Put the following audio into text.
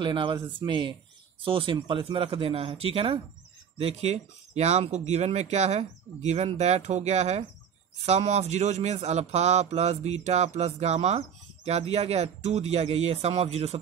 लेना बस इसमें, सो सिंपल, इसमें रख देना है, ठीक है ना। देखिए यहाँ हमको गिवन में क्या है, गिवन that हो गया है, sum of zeros means alpha plus beta plus gamma, क्या दिया गया है, 2 दिया गया, ये सम ऑफ जीरो।